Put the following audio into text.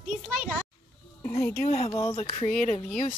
These light up. They do have all the creative use.